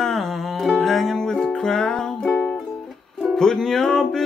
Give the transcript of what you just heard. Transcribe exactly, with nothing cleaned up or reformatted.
Hanging with the crowd, putting your